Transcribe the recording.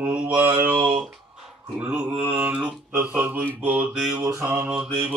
লুপ্ত সর্বৈব দেবসান দেব।